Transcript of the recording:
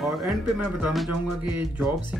और एंड पे मैं बताना चाहूँगा कि जॉब।